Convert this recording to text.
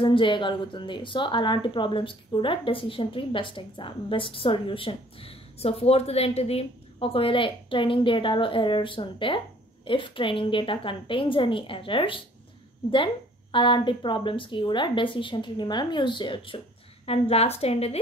చేయగలుగుతుంది. సో అలాంటి ప్రాబ్లమ్స్కి కూడా decision tree best solution. So fourth ఏంటిది? ఒకవేళ ట్రైనింగ్ డేటాలో ఎర్రర్స్ ఉంటే, if training data contains any errors, then అలాంటి ప్రాబ్లమ్స్కి కూడా డెసిషన్ ట్రీని మనం యూజ్ చేయొచ్చు. అండ్ లాస్ట్ ఏంటిది?